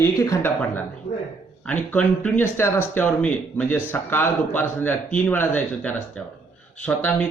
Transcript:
एकही खड्डा पडला नाही. आणि कंटिन्युअस त्या रस्त्यावर मी म्हणजे सकाळ, दुपार, संध्या 3 वेळा जायचो त्या रस्त्यावर. स्वतः मी.